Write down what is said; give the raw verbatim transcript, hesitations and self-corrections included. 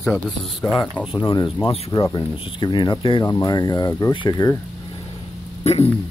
So this is Scott, also known as Monster Cropping. Just giving you an update on my uh, grow shed here.